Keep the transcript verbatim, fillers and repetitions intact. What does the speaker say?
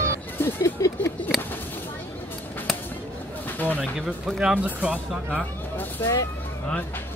Go on then, give it. Put your arms across like that. That's it. Right.